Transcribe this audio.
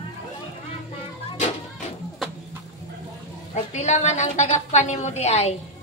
Tagpila man ang tagak pa nimo di ay?